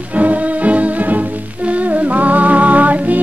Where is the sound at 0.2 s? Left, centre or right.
Right.